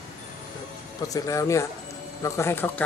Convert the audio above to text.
พอเสร็จแล้วเนี่ยเราก็ให้เขา